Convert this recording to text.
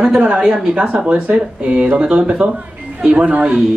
Realmente lo grabaría en mi casa, puede ser, donde todo empezó. Y bueno, y.